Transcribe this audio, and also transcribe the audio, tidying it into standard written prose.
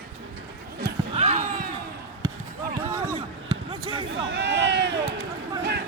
그렇지.